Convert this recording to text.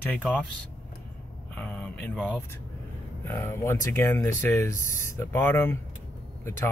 Takeoffs involved. Once again, this is the bottom, the top.